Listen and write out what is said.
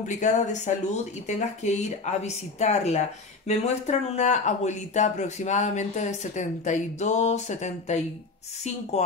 Complicada de salud y tengas que ir a visitarla. Me muestran una abuelita aproximadamente de 72, 75.